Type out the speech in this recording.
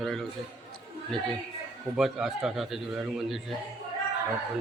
કરેલું છે અને જે ખૂબ જ આસ્થા સાથે જોડાયેલું મંદિર છે.